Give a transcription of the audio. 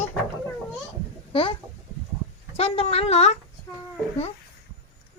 ฮะ ชนตรงนั้นเหรอ ใช่ ฮะ